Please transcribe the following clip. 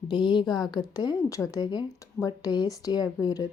ಬೇಗ ಆಗುತ್ತೆ, ಜೊತೆಗೆ ತುಂಬ ಟೇಸ್ಟಿಯಾಗೂ ಇರುತ್ತೆ.